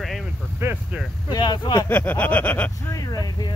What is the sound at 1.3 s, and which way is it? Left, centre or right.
Speech, left.